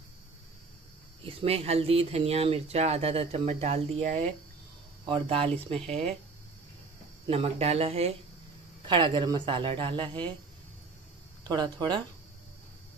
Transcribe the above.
इसमें हल्दी, धनिया, मिर्चा आधा आधा चम्मच डाल दिया है और दाल इसमें है, नमक डाला है, खड़ा गरम मसाला डाला है थोड़ा थोड़ा।